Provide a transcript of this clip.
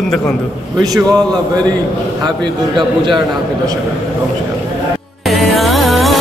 ଦେଖନ୍ତୁ। Wish you all a very happy Durga Puja and happy Dussehra. ନମସ୍କାର।